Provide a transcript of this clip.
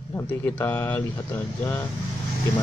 Nanti kita lihat aja.